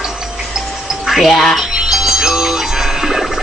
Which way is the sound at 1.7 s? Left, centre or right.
Centre.